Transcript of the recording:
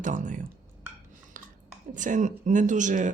Сметаною. Це не дуже.